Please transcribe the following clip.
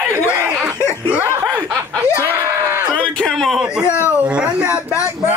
Wait. Turn the camera off. Yo, run that back, bro.